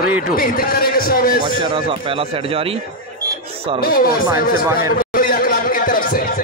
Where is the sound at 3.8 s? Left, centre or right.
Left.